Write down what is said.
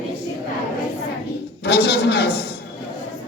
प्रशासनास.